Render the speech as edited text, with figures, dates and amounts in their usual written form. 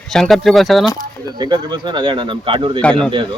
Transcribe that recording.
Shankar 777. Shankar 777 ಅದೇ ಅಣ್ಣ, ನಮ್ಮ ಕಾಡ್ನೂರ್ದು.